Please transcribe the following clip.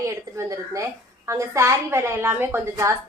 எடுத்துட்டு வந்திருந்தேன். அங்கே saree விலை எல்லாமே கொஞ்சம் ஜாஸ்தி.